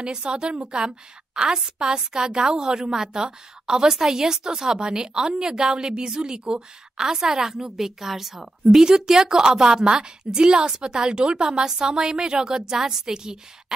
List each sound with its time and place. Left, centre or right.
0.0 s a woman's voice: centre